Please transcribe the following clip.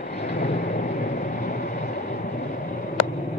(no speech)